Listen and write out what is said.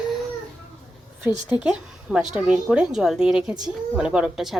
Fridge থেকে মাছটা বের করে জল দিয়ে রেখেছি, মানে বরফটা।